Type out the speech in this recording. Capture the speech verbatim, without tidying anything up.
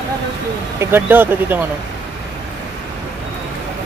ते गड्ड होतं तिथं म्हणून.